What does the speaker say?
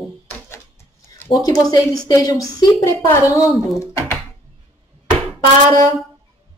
Ou que vocês estejam se preparando para